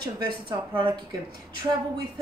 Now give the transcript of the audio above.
A versatile product. You can travel with